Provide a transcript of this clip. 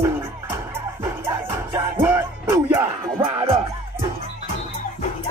What? Booyah! Ride up.